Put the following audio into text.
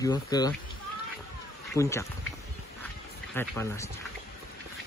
Ke puncak air panasnya.